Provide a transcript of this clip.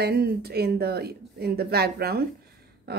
In the background.